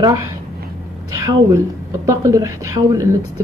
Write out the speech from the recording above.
راح تحاول، الطاقة اللي راح تحاول أن.